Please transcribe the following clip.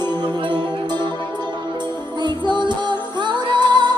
ให้เจ้าลืมเขาเด้อ